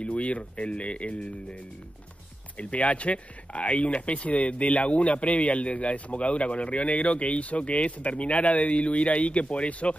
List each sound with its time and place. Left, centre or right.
0.0 s speech: left
2.5 s speech: left